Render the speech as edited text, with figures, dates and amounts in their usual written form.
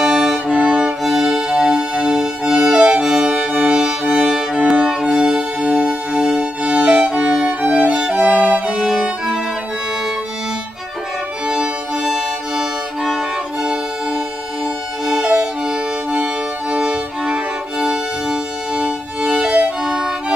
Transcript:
(no speech)